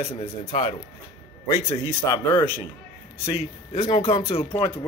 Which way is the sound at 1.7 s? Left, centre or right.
Left.